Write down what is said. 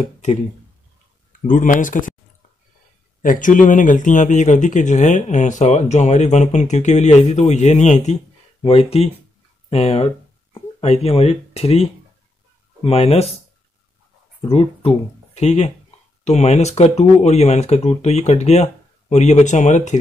3 root minus का 3। Actually मैंने गलती यहाँ पे ये कर दी कि जो है जो हमारी 1 अपन क्यू की वैल्यू आई थी तो वो ये नहीं आई थी, वो आई थी हमारी 3 माइनस रूट 2, ठीक है। तो माइनस का 2 और ये माइनस का 2 तो ये कट गया और ये बचा हमारा 3।